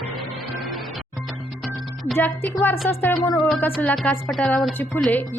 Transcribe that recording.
जागतिक वारसा स्थळ म्हणून ओळख असलेला कास पठारावरची फुले.